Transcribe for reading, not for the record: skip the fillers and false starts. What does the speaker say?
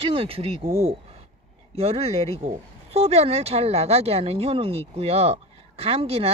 염증을 줄이고 열을 내리고 소변을 잘 나가게 하는 효능이 있고요. 감기나